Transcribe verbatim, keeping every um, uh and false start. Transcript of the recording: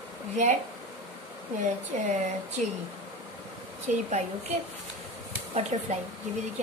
Red cherry cherry pie, okay, butterfly, ये भी देखिए।